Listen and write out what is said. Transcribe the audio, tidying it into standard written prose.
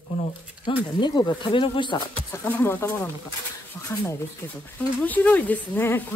この、なんだ、猫が食べ残した魚の頭なのかわかんないですけど、面白いですね。こ